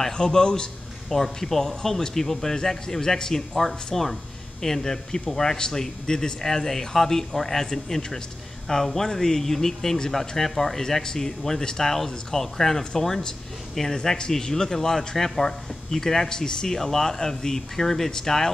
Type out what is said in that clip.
Hobos or people, homeless people, but it was actually an art form, and people were actually did this as a hobby or as an interest. One of the unique things about tramp art is actually one of the styles is called Crown of Thorns, and it's actually, as you look at a lot of tramp art, you could actually see a lot of the pyramid style.